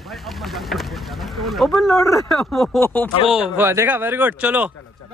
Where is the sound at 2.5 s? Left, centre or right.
Centre.